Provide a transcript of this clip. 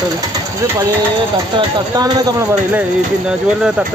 ഇത് പഴയ തട്ടാണെന്നൊക്കെ നമ്മൾ പറയില്ലേ, ഈ പിന്നെ ജുവലറി തട്ട്.